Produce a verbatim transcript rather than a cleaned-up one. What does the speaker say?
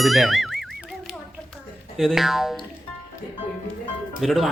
ഇതില്ലേ? ഏത് ഇവരോട്?